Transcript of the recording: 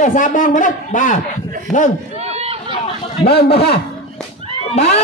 សាបងមកបាទនឹងបាទ។